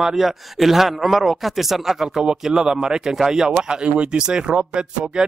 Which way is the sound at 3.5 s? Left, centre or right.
Right.